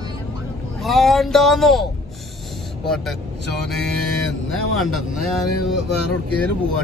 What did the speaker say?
വേണ്ടാന്നോ? പടച്ചോനെ, എന്നാ വേണ്ട, എന്നാ ഞാൻ വേറെ എവിടേക്കേലും പോവാ.